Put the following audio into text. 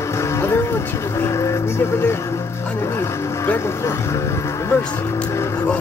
On their own we never live on their knees, begging for the mercy of